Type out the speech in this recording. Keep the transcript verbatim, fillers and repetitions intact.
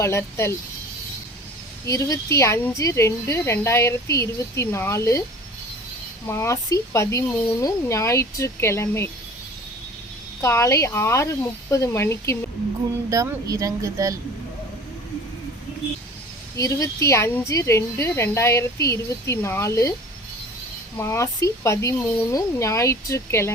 வளர்த்தல். இருபத்தி அஞ்சு ரெண்டு ரெண்டாயிரத்தி இருபத்தி நாலு மாசி பதிமூணு ஞாயிற்றுக்கிழமை காலை ஆறு முப்பது மணிக்கு குண்டம் இறங்குதல். இருபத்தி அஞ்சு ரெண்டு ரெண்டாயிரத்தி இருபத்தி நாலு மாசி பதிமூணு ஞாயிற்றுக்கிழமை.